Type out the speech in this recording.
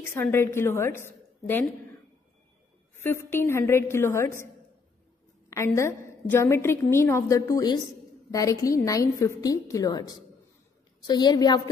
600 kilohertz, then 1500 kilohertz, and the geometric mean of the two is directly 950 kilohertz. So here we have to